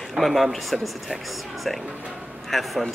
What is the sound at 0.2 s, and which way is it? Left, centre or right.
Speech, centre.